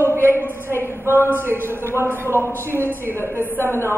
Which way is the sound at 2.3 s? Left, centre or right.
Left.